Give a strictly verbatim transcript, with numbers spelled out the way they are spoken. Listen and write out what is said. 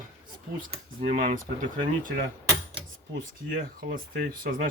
Спуск знімаємо з предохранителя. Спуск є, холостий, все, значить.